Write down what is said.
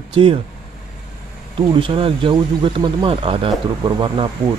Kecil. Tuh di sana jauh juga teman-teman, ada truk berwarna putih.